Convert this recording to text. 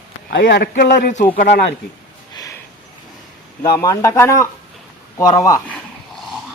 അത് ഇടയ്ക്കുള്ള ഒരു സൂക്കടാണ് അവർക്ക്. ഇതാ മണ്ടക്കന കുറവാ.